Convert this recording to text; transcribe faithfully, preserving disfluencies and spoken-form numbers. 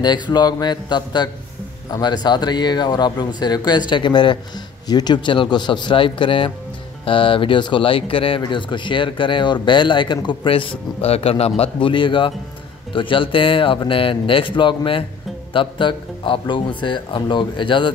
Next vlog में, तब तक हमारे साथ रहिएगा। और आप लोगों से रिक्वेस्ट है कि मेरे यूट्यूब चैनल को सब्सक्राइब करें, वीडियोस को लाइक करें, वीडियोस को शेयर करें और बेल आइकन को प्रेस करना मत भूलिएगा। तो चलते हैं अपने नेक्स्ट व्लॉग में, तब तक आप लोगों से हम लोग इजाज़त।